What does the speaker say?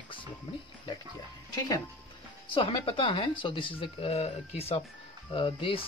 वो हमने लेट किया है, ठीक है ना। सो हमें पता है, so this is the case of this.